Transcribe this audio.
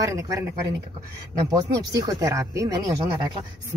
Kvari, ne kvari, ne kvari nikako. Na posljednjoj psihoterapiji meni je žena rekla.